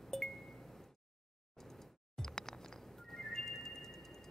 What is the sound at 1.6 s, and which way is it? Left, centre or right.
Music, centre.